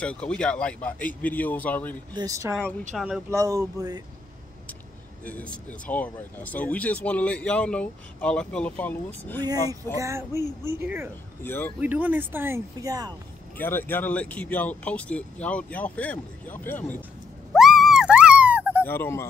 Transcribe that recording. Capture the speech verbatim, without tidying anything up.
Cause we got like about eight videos already. That's trying we trying to upload, but it's it's hard right now. So yeah. We just want to let y'all know, all our fellow followers. We ain't uh, forgot. Uh, we we here. Yep. We doing this thing for y'all. Gotta gotta let keep y'all posted. Y'all y'all family. Y'all family. Y'all don't mind.